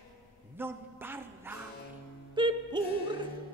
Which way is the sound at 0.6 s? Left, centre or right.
Centre.